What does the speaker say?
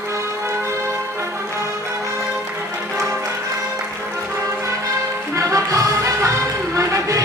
నవభారతం.